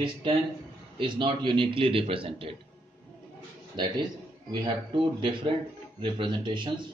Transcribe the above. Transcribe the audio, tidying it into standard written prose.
This 10 is not uniquely represented. That is, we have two different representations.